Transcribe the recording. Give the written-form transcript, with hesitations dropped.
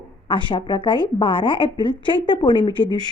अशा प्रकारे 12 एप्रिल चैत्र पौर्णिमेच्या दिवशी.